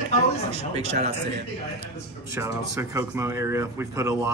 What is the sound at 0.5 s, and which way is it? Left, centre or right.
Speech, centre.